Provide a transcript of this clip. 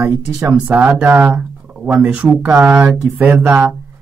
Itisha msaada, wameshuka kifedha.